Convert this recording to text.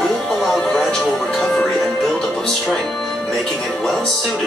Will allow gradual recovery and buildup of strength, making it well suited.